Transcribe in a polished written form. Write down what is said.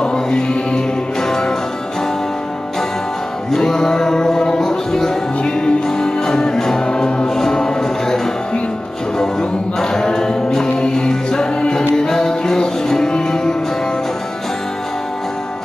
Me. You are all that's left me, and you will soon forget you. So don't mind me tugging at your sleeve.